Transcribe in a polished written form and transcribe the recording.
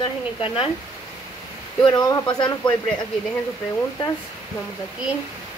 En el canal. Y bueno, vamos a pasarnos por aquí, dejen sus preguntas. Vamos aquí.